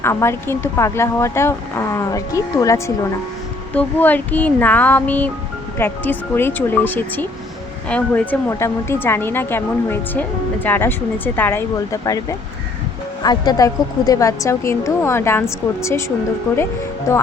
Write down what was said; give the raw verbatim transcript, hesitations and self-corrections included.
আমার কিন্তু পাগলা হওয়াটা আর কি তোলা ছিল না, তবু আর কি না আমি প্র্যাকটিস করেই চলে এসেছি। হয়েছে মোটামুটি, জানি না কেমন হয়েছে, যারা শুনেছে তারাই বলতে পারবে। আরেকটা দেখো খুদে বাচ্চাও কিন্তু ডান্স করছে সুন্দর করে। তো।